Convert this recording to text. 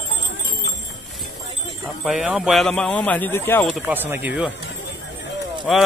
Rapaz, é uma boiada uma mais linda que a outra passando aqui, viu? Bora.